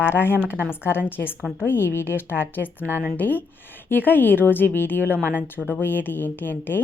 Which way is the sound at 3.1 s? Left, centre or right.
Left.